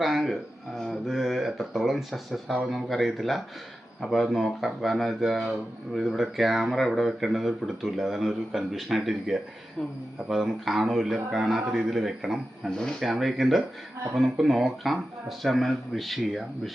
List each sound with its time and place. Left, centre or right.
0.0 s a sound: centre
0.9 s speech: centre
12.7 s speech: centre